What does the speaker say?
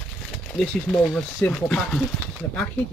This is more of a simple package. It's a package.